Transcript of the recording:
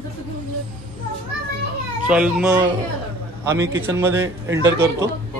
चालेल, मग आम्ही किचनमध्ये एंटर करतो.